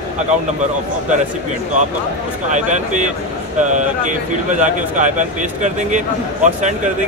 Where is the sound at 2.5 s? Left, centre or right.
Right.